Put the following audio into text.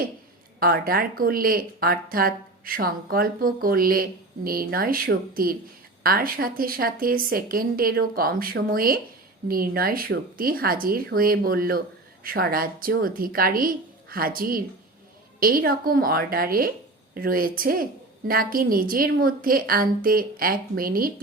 Order করলে অর্থাৎ সংকল্প করলে নির্ণয় শক্তির, আর সাথে সাথে সেকেন্ডেরও কম সময়ে নির্ণয় শক্তি হাজির হয়ে বলল, স্বরাজ্য অধিকারী হাজির। এই রকম অর্ডারে রয়েছে নাকি নিজের মধ্যে আনতে 1 মিনিট?